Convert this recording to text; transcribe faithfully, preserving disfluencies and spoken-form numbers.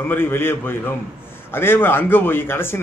Memory வெளியே போயிடும். அதே மாதிரி அங்கே போய் கடைசி.